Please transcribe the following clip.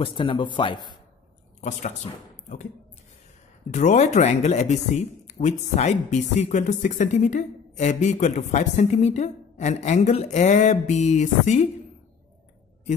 Question number 5, construction. Okay. Draw a triangle ABC with side BC equal to 6 cm, AB equal to 5 cm and angle ABC is